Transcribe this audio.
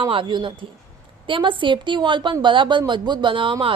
આવ્યું નથી, તેમજ સેફ્ટી વોલ પણ બરાબર મજબૂત બનાવવામાં.